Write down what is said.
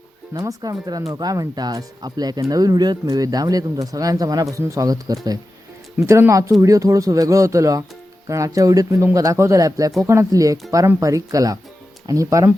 नमस्कार मित्रांनो, काय म्हणतास? आपल्या एका नवीन व्हिडिओत मी वेद दामले तुमचं सगळ्यांचं मनापासून स्वागत करतोय. मित्रांनो, आजचो व्हिडिओ थोडंसं वेगळं होतलो, कारण आजच्या व्हिडिओत मी तुमका दाखवतलो आपल्या कोकणातली एक पारंपरिक कला आणि ही.